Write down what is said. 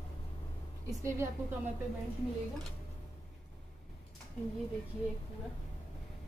इस पे भी आपको कमर पे बेल्ट मिलेगा। ये देखिए एक पूरा।